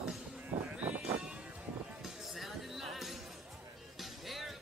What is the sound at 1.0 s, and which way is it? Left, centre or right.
Sheep, centre.